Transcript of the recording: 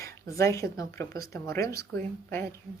Західну, припустимо, Римську імперію.